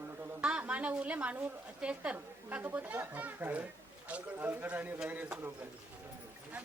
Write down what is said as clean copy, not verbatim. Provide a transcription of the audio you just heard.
మన ఊర్లే మన ఊరు చేస్తారు. కాకపోతే.